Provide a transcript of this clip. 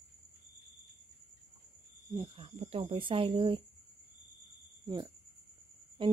เนี่ยค่ะ บ่ต้องไปใส่เลย เนี่ย